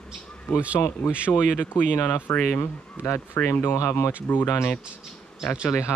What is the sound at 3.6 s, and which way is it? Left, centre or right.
Speech, left.